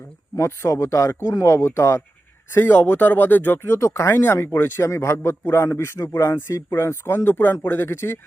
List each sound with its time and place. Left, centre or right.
0.3 s speech: left